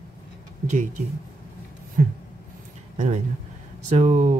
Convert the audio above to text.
J, J. Anyway, so